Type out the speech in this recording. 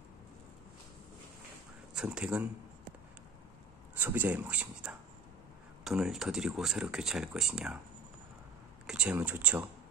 선택은 소비자의 몫입니다. 돈을 더 들이고 새로 교체할 것이냐. 교체하면 좋죠.